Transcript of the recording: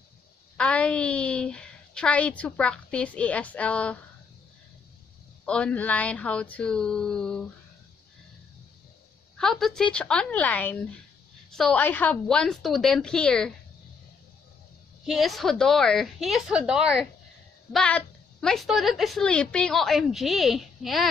I try to practice ESL online, how to teach online. So I have one student here. He is Hodor. He is Hodor. But my student is sleeping. OMG. Yeah.